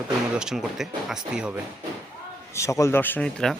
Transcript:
দর্শন করতে আসতেই হবে। সকল দর্শনার্থীরা।